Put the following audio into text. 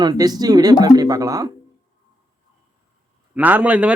Testing video play பண்ணி பார்க்கலாம். நார்மலாக இந்த மாதிரி.